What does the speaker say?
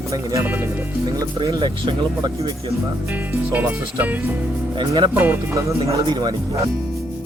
എങ്ങനെയാണെന്നുണ്ടെങ്കിൽ നിങ്ങൾ ഇത്രയും ലക്ഷങ്ങൾ മുടക്കി വെക്കുന്ന സോളാർ സിസ്റ്റം എങ്ങനെ പ്രവർത്തിക്കണമെന്ന് നിങ്ങൾ തീരുമാനിക്കുക.